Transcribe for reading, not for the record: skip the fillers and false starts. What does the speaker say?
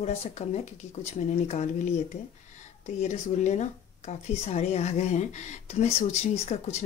थोड़ा सा कम है क्योंकि कुछ मैंने निकाल भी लिए थे। तो ये रसगुल्ले ना काफ़ी सारे आ गए हैं, तो मैं सोच रही हूँ इसका कुछ।